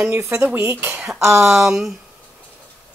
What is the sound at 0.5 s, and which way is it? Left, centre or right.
Speech, right.